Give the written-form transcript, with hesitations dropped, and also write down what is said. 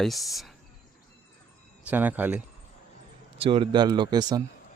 Guys, છે ને ખાલી જોરદાર લોકેશન.